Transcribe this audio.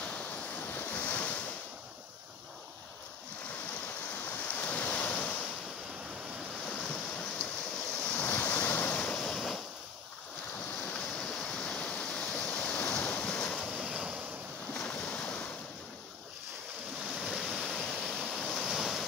(no speech)